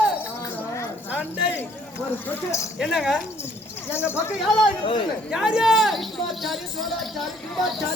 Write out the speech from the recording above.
சண்டை. ஒரு கொச்சு. என்னங்க? எங்க பக்கம் யாரா இருக்கு? யாரு? பீஷ்மாச்சாரி, துரோணாச்சாரி, கிருபாச்சாரி.